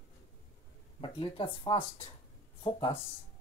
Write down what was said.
But let us first focus